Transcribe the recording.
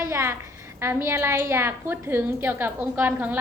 อยากมีอะไรอยากพูดถึงเกี่ยวกับองค์กรของเรา